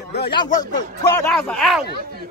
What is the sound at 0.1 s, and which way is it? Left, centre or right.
Speech, left.